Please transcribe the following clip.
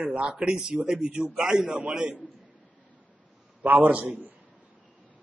લાકડી સિવાય બીજું કાંઈ ન મળે, પાવર જોઈએ.